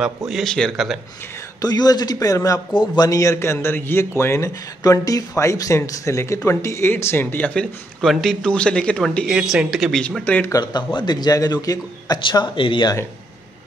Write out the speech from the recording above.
आपको ये शेयर कर रहे हैं। तो USDT pair में आपको 1 ईयर के अंदर ये कॉइन 25 सेंट से लेके 28 सेंट या फिर 22 से लेके 28 सेंट के बीच में ट्रेड करता हुआ दिख जाएगा, जो कि एक अच्छा एरिया है।